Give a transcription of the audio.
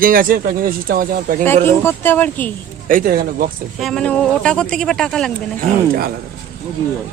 Packing আছে, packing এর system আছে, আমার প্যাকিং করে দেবো। প্যাকিং করতে আবার কি? এই তো এখানে বক্সে। হ্যাঁ, মানে ওটা করতে কি বা টাকা লাগবে নাকি? হ্যাঁ, ওইটা আলাদা।